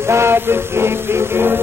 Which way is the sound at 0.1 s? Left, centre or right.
Right.